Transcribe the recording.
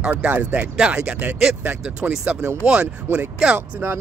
Our guy is that guy. He got that it factor, 27-1 when it counts, you know what I